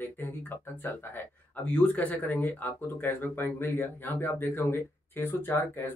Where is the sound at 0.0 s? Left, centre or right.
Left.